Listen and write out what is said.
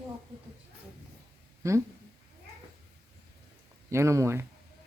Yang nemu eh.